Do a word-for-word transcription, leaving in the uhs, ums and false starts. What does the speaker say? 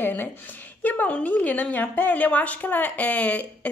é, né? E a baunilha, na minha pele, eu acho que ela é